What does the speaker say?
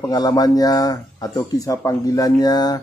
Pengalamannya atau kisah panggilannya.